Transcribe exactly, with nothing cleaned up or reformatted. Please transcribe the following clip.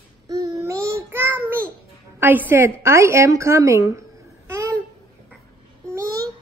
Me coming. I said, I am coming. M me.